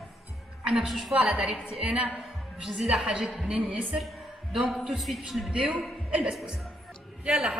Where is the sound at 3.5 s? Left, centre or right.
Right.